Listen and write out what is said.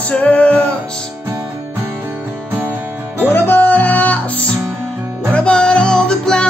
What about us? What about all the plans?